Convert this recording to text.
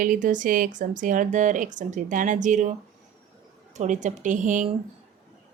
લીધું છે. 1 ચમચી હળદર, 1 ચમચી ધાણા જીરું, થોડી ચપટી હિંગ.